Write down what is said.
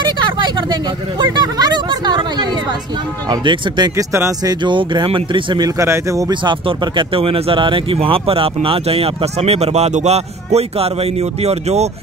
कार्रवाई कर देंगे, उल्टा हमारे ऊपर कार्रवाई है इस बात की। आप देख सकते हैं किस तरह से जो गृह मंत्री से मिलकर आए थे वो भी साफ तौर पर कहते हुए नजर आ रहे हैं कि वहां पर आप ना जाएं, आपका समय बर्बाद होगा, कोई कार्रवाई नहीं होती। और जो